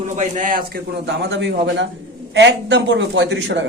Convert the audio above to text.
কোনো ভাই নেয়, আজকে কোনো দামাদামি হবে না, একদম পড়বে 3500 টাকা।